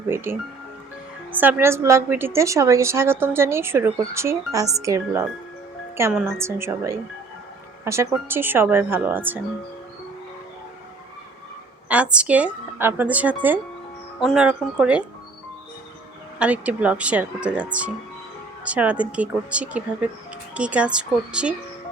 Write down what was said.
BD. Sabrina's blog বিডিতে সবাইকে স্বাগতম জানিয়ে শুরু করছি আজকের ব্লগ। কেমন আছেন সবাই? আশা করছি সবাই ভালো আছেন। আজকে আপনাদের সাথে অন্যরকম করে আরেকটি ব্লগ শেয়ার করতে যাচ্ছি। সারাদিন কী করছি, কিভাবে কি কাজ করছি।